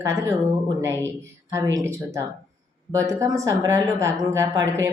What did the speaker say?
కథలు ఉన్నాయి. అవేంటి చూద్దాం. బతుకమ్మ సంబరాల్లో భాగంగా పాడుకునే.